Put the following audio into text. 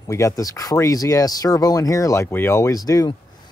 We got this crazy ass servo in here like we always do.